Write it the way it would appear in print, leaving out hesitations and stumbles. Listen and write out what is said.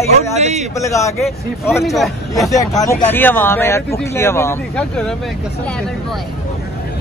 लगा के और ये खाली भुखी अवाम है यार, भुखी अवाम। देखा गरम है कसम से।